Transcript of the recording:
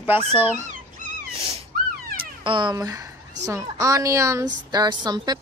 Basil, some onions, there's some pepper.